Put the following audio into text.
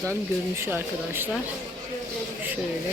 Görünüşü arkadaşlar. Şöyle.